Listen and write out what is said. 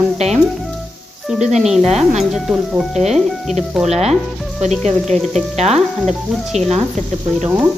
One time சுடுதண்ணியில் மஞ்சத்தூள் போட்டு இது போல் கொதிக்க விட்டு எடுத்துக்கிட்டால் அந்த பூச்சியெல்லாம் செத்து போயிடும்.